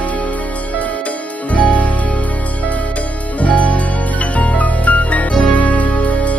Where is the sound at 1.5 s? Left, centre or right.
Left.